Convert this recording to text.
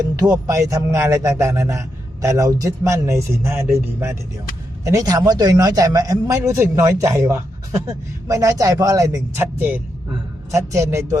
ทั่วไปทำงานอะไรต่างๆนานาแต่เรายึดมั่นในศีลห้าได้ดีมากทีเดียวอันนี้ถามว่าตัวเองน้อยใจไหมไม่รู้สึกน้อยใจวะ ไม่น้อยใจเพราะอะไรหนึ่งชัดเจน ชัดเจนในตัว